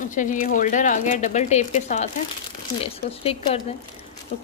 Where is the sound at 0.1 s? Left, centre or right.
Left.